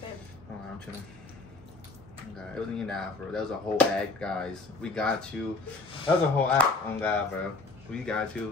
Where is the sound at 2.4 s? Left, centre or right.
Centre.